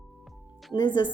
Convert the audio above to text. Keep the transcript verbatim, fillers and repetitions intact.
Не.